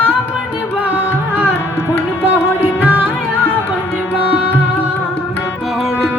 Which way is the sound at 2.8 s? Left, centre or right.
Right.